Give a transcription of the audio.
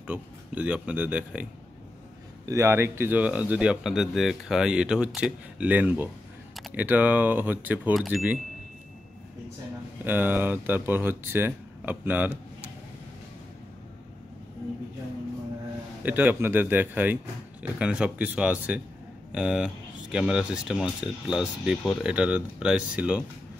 যদি আপনাদের দেখাই, যদি আরেকটি যদি আপনাদের দেখাই, এটা হচ্ছে লেনোভো, এটা হচ্ছে 4 GB। তারপর হচ্ছে আপনার এটা আপনাদের দেখাই, এখানে সব কিছু আছে, ক্যামেরা সিস্টেম আছে, প্লাস বিফোর এটার প্রাইস ছিল।